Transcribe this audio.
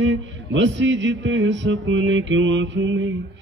बसी जीते हैं सपने क्यों आंखों में।